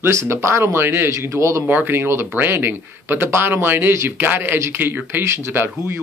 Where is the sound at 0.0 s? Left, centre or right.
Right.